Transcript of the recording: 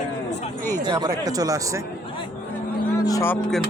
এই যে আবার একটা চলে আসছে, সব কিন্তু।